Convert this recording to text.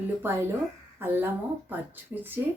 ఉల్లిపాయలు, అల్లము, పచ్చిమిర్చి.